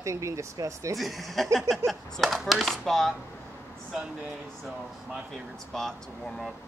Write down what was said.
Thing being disgusting. So first spot, Sunday, so my favorite spot to warm up.